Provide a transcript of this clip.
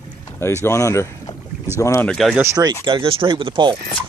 Oh, he's going under. He's going under. Got to go straight. Got to go straight with the pole.